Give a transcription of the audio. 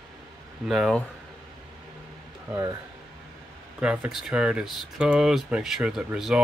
Now our graphics card is closed. Make sure that